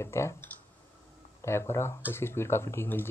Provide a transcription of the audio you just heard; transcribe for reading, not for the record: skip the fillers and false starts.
लेते हैं। टैप करा, इसकी स्पीड काफ़ी ठीक मिल।